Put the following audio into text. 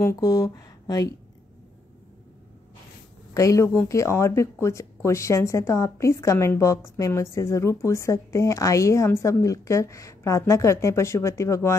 लोगों के और भी कुछ क्वेश्चंस हैं तो आप please comment box में मुझसे ज़रूर पूछ सकते हैं। आइए हम सब मिलकर प्रार्थना करते हैं पशुपति भगवान।